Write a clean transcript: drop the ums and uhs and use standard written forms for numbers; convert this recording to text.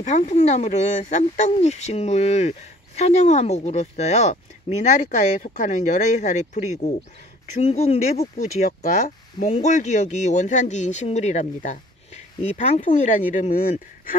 방풍나물은 쌍떡잎 식물 산형화목으로서요, 미나리과에 속하는 여러 해살이 풀이고 중국 내북부 지역과 몽골 지역이 원산지인 식물이랍니다. 이 방풍이란 이름은